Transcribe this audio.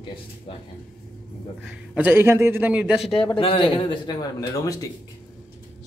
Cash রাখেন। আচ্ছা, এখান থেকে যদি আমি দেশি টাকা পাঠাই? না না, এখানে দেশি টাকা পারবেন না, ডোমেস্টিক।